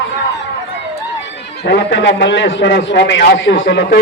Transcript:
పొలతల మల్లేశ్వర స్వామి ఆశీస్సులతో.